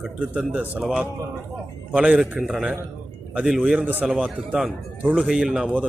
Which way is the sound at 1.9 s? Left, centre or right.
Centre.